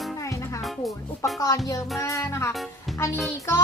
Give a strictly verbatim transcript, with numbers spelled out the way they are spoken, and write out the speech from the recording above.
ข้างในนะคะโหอุปกรณ์เยอะมากนะคะ อันนี้ก็